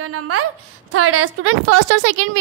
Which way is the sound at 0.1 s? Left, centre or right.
Right.